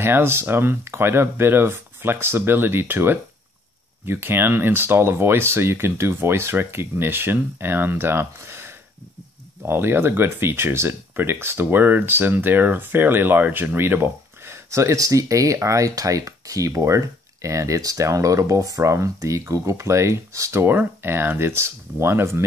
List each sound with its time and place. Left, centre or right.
0.0 s speech: right
20.6 s speech: right